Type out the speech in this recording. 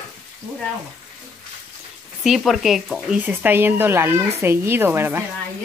Pura agua. Sí, porque y se está yendo la luz seguido, ¿verdad?